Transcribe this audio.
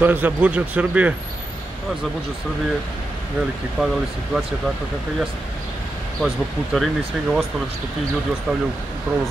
To je za budžet Srbije? To je za budžet Srbije veliki pad, ali situacija je takva kakva jeste. To je zbog putarine i svega ostalog što ti ljudi ostavljaju u prolazu.